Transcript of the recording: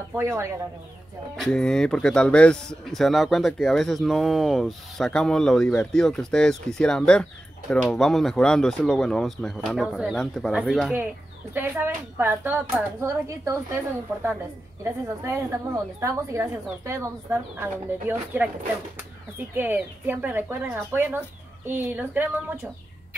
Apoyo, valga la redundancia. Sí, porque tal vez se han dado cuenta que a veces no sacamos lo divertido que ustedes quisieran ver, pero vamos mejorando, eso es lo bueno, vamos mejorando para adelante, para arriba. Así que ustedes saben, para nosotros aquí, todos ustedes son importantes. Gracias a ustedes estamos donde estamos y gracias a ustedes vamos a estar a donde Dios quiera que estemos. Así que siempre recuerden, apóyennos y los queremos mucho.